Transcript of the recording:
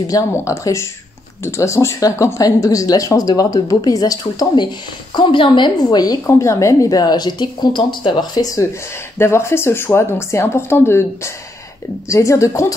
Bien. Bon, après, de toute façon, je suis à la campagne, donc j'ai de la chance de voir de beaux paysages tout le temps, mais quand bien même, vous voyez, quand bien même, eh ben, j'étais contente d'avoir fait ce choix. Donc c'est important de, j'allais dire, de